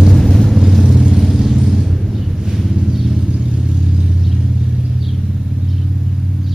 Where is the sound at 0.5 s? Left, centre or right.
Centre.